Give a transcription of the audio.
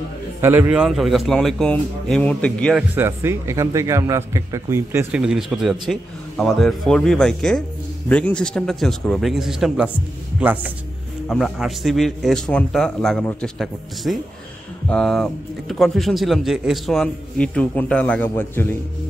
Hello everyone, সবাইকে আসসালামু আলাইকুম। এই মুহূর্তে গিয়ার এক্সে আছি। এখান থেকে আমরা আজকে একটা খুব ইন্টারেস্টিং জিনিস করতে যাচ্ছি। আমাদের 4V বাইকে ব্রেকিং সিস্টেমটা চেঞ্জ করবো। Braking system plus clutch. আমরা আরসিবির S1টা লাগানোর চেষ্টা করতেছি। একটু কনফিউশন ছিলাম যে S1 E2 কোনটা লাগাবো অ্যাকচুয়ালি।